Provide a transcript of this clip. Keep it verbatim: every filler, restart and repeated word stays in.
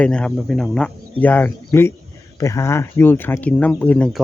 นะครับพี่น้องเนาะอย่าลิไปหาอยู่หากินน้ำอื่นนั่นก็